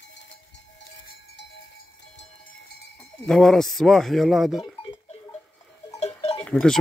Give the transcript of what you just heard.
دابا راه الصباح، يلاه كما.